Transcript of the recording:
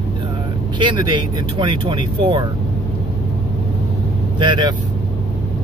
candidate in 2024, that if